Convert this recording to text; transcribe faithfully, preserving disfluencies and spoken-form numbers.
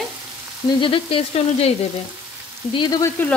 নিজেদের টেস্ট অনুযায়ী দেবে। দিয়ে দেবো একটু।